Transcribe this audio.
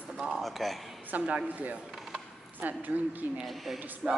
The ball. Okay. Some dogs do. It's not drinking it, they're just